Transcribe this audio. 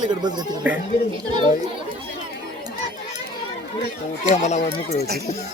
ते मला मोकळे होते.